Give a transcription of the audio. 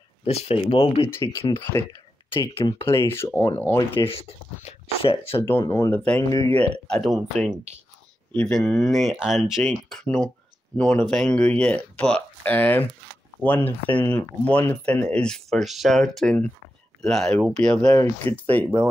This fight will be taking place on August 6th. I don't know the venue yet. I don't think even Nate and Jake know the venue yet. But one thing is for certain, that it will be a very good fight. Well.